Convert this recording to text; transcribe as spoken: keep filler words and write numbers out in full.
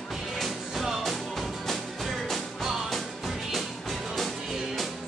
And shovel dirt on her pretty little head.